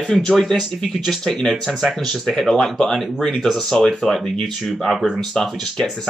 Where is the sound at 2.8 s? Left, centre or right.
Centre.